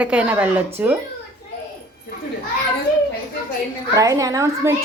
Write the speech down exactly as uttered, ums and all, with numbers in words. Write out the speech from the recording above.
ఎక్కడికైనా వెళ్ళొచ్చు. Train announcement.